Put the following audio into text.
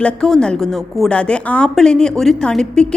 തിളക്കവും നൽകുന്നു. കൂടാതെ ആപ്പിളിന് ഒരു തണുപ്പിക്കൽ.